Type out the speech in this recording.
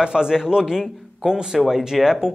Vai fazer login com o seu ID Apple.